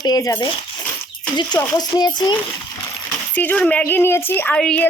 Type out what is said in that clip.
পেয়ে যাবে। সিজুর চকোস নিয়েছি, সিজুর ম্যাগি নিয়েছি, আর রিয়েল।